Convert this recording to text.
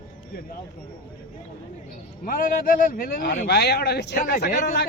मला काय दलाल फेलेल नाही. अरे भाई, एवढा विचार कसा करावा?